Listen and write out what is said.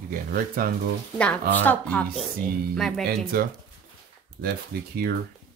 Again, rectangle, Nah, stop copying R E C, my enter, left click here.